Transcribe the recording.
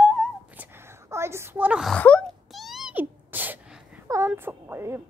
I just want to hug it. And